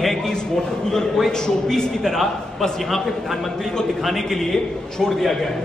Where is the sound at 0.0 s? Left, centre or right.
Centre.